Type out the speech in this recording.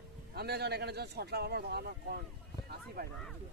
আমি যখন এখানে যখন শটটা মারবো তখন আমার হাসি পাই না।